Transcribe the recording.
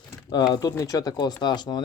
Тут нічого такого страшного.